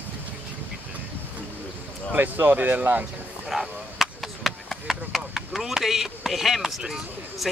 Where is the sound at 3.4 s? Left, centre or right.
Centre.